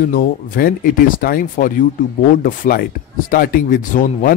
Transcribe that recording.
You know when it is time for you to board the flight, starting with Zone 1.